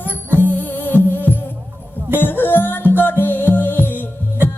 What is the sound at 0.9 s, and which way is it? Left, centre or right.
Music, left.